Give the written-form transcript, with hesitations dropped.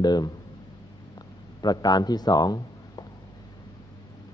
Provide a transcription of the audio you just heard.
เดิม ประการที่สอง